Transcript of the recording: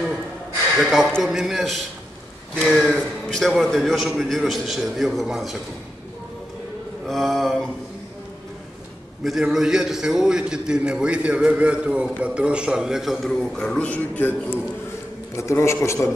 18 μήνες και πιστεύω να τελειώσουμε γύρω στις 2 εβδομάδες ακόμα. Με την ευλογία του Θεού και την βοήθεια βέβαια του πατρός Αλέξανδρου Καρλούτσου και του πατρός Κωνσταντίνου.